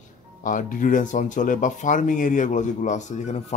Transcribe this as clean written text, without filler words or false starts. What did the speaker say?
আর ডিডুরেন্স অঞ্চলে বা ফার্মিং এরিয়াগুলো যেগুলো আছে, যেখানে।